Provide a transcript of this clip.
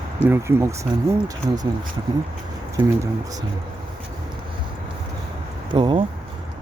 민옥기 목사님, 차영수 목사님, 김현정 목사님, 또.